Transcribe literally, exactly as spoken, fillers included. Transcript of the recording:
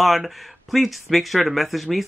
On, please just make sure to message me.